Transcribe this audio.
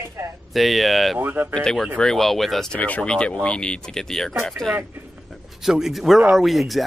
But they work very well with us to make sure we get what we need to get the aircraft in. So where are we exactly?